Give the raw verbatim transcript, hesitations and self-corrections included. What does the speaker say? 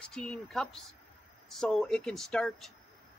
sixteen cups, so it can start.